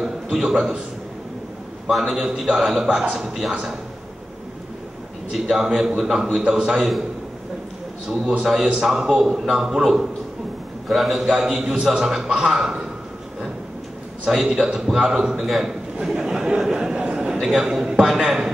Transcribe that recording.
7%. Maknanya tidaklah lebat seperti yang asal. Encik Jamil pernah beritahu saya, suruh saya sambung 60 kerana gaji JUSA sangat mahal. Saya tidak terpengaruh dengan umpanan.